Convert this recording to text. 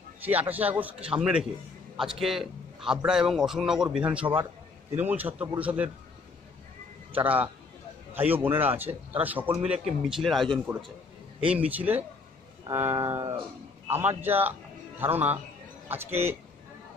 সেই 28শে আগস্টকে সামনে রেখে আজকে হাবড়া এবং অশোকনগর বিধানসভার তৃণমূল ছাত্র পরিষদের যারা ভাই ও বোনেরা আছে তারা সকল মিলে একটি মিছিলের আয়োজন করেছে। এই মিছিলে আমার যা ধারণা, আজকে